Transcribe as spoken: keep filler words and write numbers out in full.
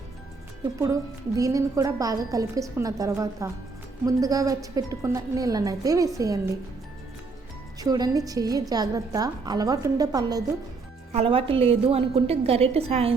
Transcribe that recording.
ఇప్పుడు దీనిని కూడా బాగా కలిపేసుకున్న తర్వాత ముందుగా వచ్చి పెట్టుకున్న నీళ్ళనైతే వేసేయండి. చూడండి, చెయ్యి జాగ్రత్త. అలవాటు ఉంటే పర్లేదు, అలవాటు లేదు అనుకుంటే గరిటె సాయం.